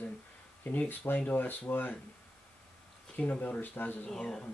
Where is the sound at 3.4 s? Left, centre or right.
Left.